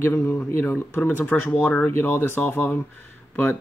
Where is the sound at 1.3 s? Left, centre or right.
Centre.